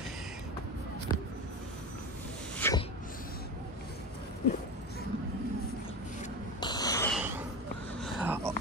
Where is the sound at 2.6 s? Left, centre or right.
Centre.